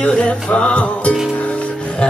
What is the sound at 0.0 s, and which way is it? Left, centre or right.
Music, left.